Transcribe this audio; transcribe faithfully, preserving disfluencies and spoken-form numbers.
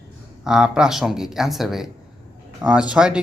প্রাসঙ্গিক। অ্যান্সার হবে ছয়।